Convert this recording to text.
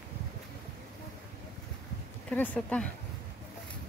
Красота.